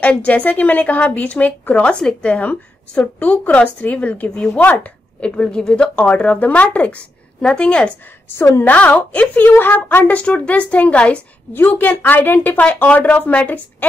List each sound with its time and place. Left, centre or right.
0.0 s speech: left
11.5 s speech: left